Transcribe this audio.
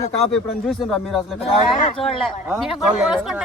కాపు ఎప్పుడైనా చూసిండ్రా మీరు అసలు ఇట్లా కాయడం? చూడలే. ఆ? చూడలేదు.